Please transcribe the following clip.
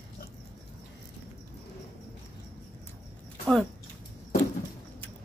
Ôi.